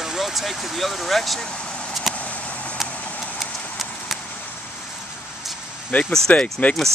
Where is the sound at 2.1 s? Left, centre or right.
Left.